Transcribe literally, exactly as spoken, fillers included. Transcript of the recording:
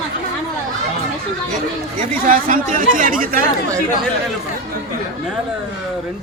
எப்படி சார் சமத்தில வச்சு அடிக்கிறதா? மேலே ரெண்டு.